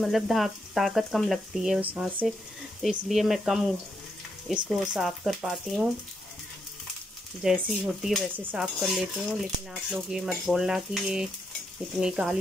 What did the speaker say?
मतलब ताकत कम लगती है उस हाथ से, तो इसलिए मैं कम इसको साफ़ कर पाती हूँ। जैसी होती है वैसे साफ़ कर लेती हूँ। लेकिन आप लोग ये मत बोलना कि ये इतनी काली।